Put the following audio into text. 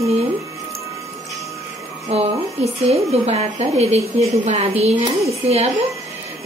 और इसे डुबाकर, ये देखिए डुबा दिए हैं। इसे अब।